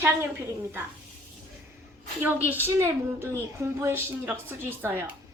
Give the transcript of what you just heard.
태양연필입니다. 여기 신의 몽둥이 공부의 신이라고 써져 있어요.